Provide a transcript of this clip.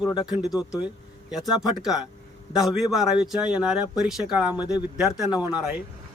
पुरवठा खंडित होतोय. याचा फटका 10वी 12वीच्या येणाऱ्या परीक्षा काळामध्ये विद्यार्थ्यांना होणार आहे.